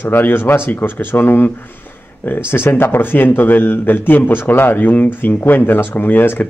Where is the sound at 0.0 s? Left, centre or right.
Left.